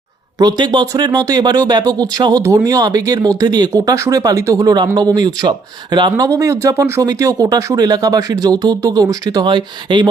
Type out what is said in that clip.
প্রত্যেক বছরের মতো এবারেও ব্যাপক উৎসাহ, ধর্মীয় আবেগের মধ্যে দিয়ে কোটাসুরে পালিত হল রামনবমী উৎসব। রামনবমী উদযাপন সমিতি ও কোটাসুর এলাকাবাসীর যৌথ উদ্যোগে অনুষ্ঠিত হয় এই।